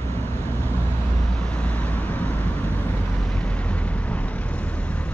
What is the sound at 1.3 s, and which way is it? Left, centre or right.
Vehicle, centre.